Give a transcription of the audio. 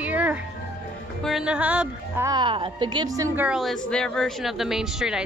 Here, we're in the hub. The Gibsongirl is their version of the Main Street, I